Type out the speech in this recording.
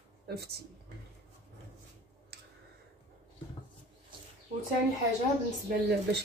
فتي. وثاني حاجة بالنسبة باش.